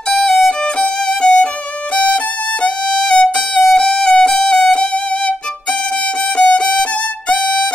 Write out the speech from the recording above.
(no speech)